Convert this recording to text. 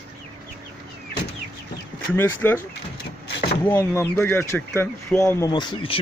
Kümesler bu anlamda gerçekten su almaması için.